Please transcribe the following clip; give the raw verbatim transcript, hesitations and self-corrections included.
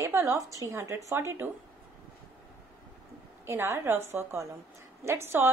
Table of three hundred forty-two in our rough work column. Let's solve.